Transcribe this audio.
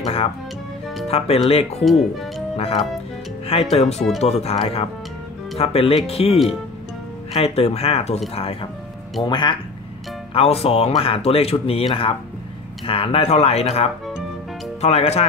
นะครับ ถ้าเป็นเลขคู่นะครับ ให้เติม0ตัวสุดท้ายครับ ถ้าเป็นเลขคี่ ให้เติม5ตัวสุดท้ายครับงงไหมฮะ เอา2มาหารตัวเลขชุดนี้นะครับ หารได้เท่าไหร่นะครับ เท่าไหร่ก็ช่าง